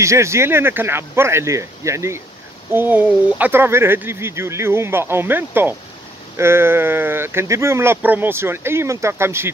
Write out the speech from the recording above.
الاحتجاج ديالي أنا كنعبر عليه، يعني و à travers هاد les vidéos اللي هما en même temps كندير بهم la promotion لأي منطقة مشيت.